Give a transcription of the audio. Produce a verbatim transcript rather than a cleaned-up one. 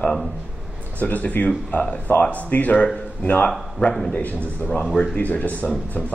Um, so just a few uh, thoughts. These are not recommendations is the wrong word. These are just some, some thoughts.